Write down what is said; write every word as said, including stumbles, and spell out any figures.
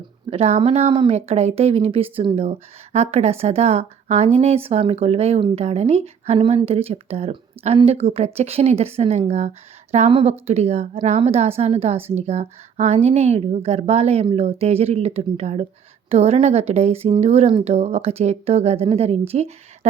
రామనామం ఎక్కడైతే వినిపిస్తుందో అక్కడ సదా ఆంజనేయ స్వామి కొలువై ఉంటాడని హనుమంతుడు చెప్తారు. అందుకు ప్రత్యక్ష నిదర్శనంగా రామభక్తుడిగా, రామదాసానుదాసునిగా ఆంజనేయుడు గర్భాలయంలో తేజరిల్లుతుంటాడు. తోరణగతుడై సింధూరంతో ఒక చేత్తో గదను ధరించి.